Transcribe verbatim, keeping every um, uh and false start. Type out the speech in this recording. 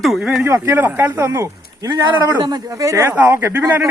ഇവൻ എനിക്ക് വക്കീലെ വക്കാലത്ത് തന്നു. ഇനി ഞാൻ ഇടപെടും. കേസ്. ആ, ഓക്കെ, ബിബിൻ ആന്റണി.